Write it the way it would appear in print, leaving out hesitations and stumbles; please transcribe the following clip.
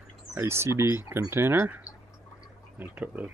ICB container. I took the